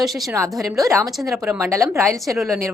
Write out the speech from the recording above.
Association ఆధ్వర్యంలో రామచంద్రపురం మండలం రాయలచెరువులో.